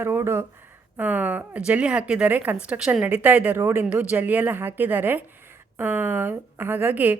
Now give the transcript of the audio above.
Road ಜಲ್ಲಿ ಹಾಕಿದ್ದಾರೆ, construction ನಡೀತಾ ಇದೆ ರೋಡಿಂದು, ಜಲ್ಲಿ ಎಲ್ಲ ಹಾಕಿದ್ದಾರೆ. ಹಾಗಾಗಿ.